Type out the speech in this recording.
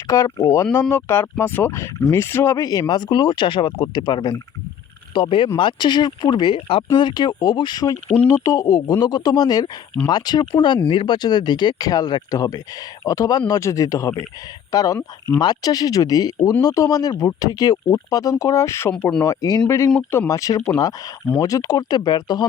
Carp ও অন্যান্য carp মাছও মিশ্রভাবে এই মাছগুলো চাষাবাদ করতে পারবেন। তবে মাছ চাষের পূর্বে আপনাদেরকে অবশ্যই উন্নত ও গুণগত মানের মাছের পোনা নির্বাচনের দিকে খেয়াল রাখতে হবে অথবা নজর দিতে হবে। কারণ মাছ চাষে যদি উন্নত মানের বুট থেকে উৎপাদন করা সম্পূর্ণ ইনব্রিডিং মুক্ত মাছের পোনা মজুত করতে ব্যর্থ হন।